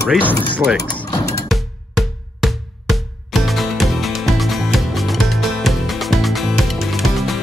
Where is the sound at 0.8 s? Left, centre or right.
Centre.